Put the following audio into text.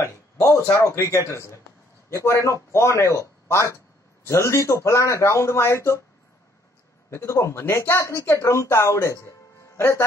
બહુ સારો ક્રિકેટર છે. એકવાર એનો ફોન આવ્યો, પાર્થ જલ્દી તું ફલાણા ગ્રાઉન્ડમાં આવી તો. મેં કીધું પણ મને ક્યાં ક્રિકેટ રમતા આવડે છે? અરે.